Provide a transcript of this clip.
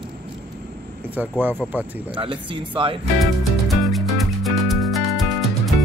It's a guava patty, like. Alright, let's see inside.